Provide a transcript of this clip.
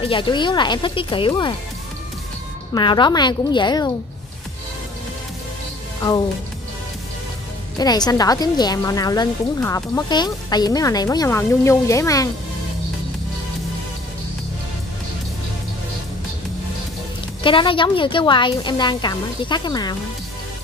Bây giờ chủ yếu là em thích cái kiểu rồi. Màu đó mang cũng dễ luôn. Ồ. Cái này xanh đỏ tím vàng màu nào lên cũng hợp, không có kén. Tại vì mấy màu này mấy màu nhu nhu dễ mang. Cái đó nó giống như cái quai em đang cầm á, chỉ khác cái màu thôi.